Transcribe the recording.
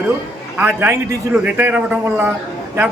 ఆ డ్రాయింగ్ టీచర్లు రిటైర్ అవ్వడం వల్ల.